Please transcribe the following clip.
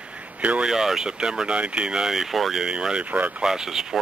Here we are, September 1994, getting ready for our classes